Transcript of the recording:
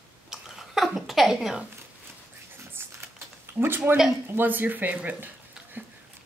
Okay, no. Which one was your favorite?